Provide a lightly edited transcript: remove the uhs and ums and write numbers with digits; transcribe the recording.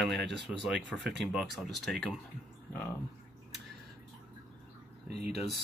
Finally, I just was like, for 15 bucks, I'll just take him. He does